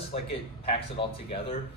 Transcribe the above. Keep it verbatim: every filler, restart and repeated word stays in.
Like it packs it all together.